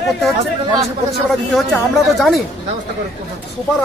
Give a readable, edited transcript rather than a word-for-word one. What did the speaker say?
করতে হচ্ছে, মানুষের পরিষেবাটা দিতে হচ্ছে। আমরা তো জানি সুপার।